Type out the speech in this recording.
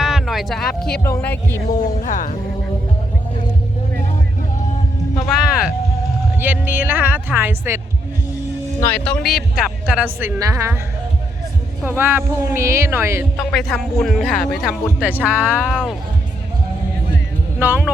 หน่อยจะอัพคลิปลงได้กี่โมงค่ะ เพราะว่า เย็นนี้นะคะถ่ายเสร็จ หน่อยต้องรีบกลับกาฬสินธุ์นะคะ เพราะว่าพรุ่งนี้หน่อยต้องไปทำบุญค่ะ ไปทำบุญแต่เช้า น้อง